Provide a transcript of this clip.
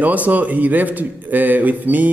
Also, he left with me.